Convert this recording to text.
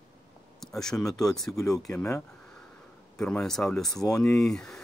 Aš šiuo metu atsiguliau kieme, pirmai saulės voniai.